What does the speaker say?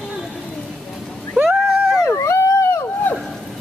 Woo!